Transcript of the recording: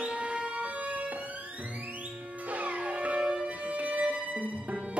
(no speech)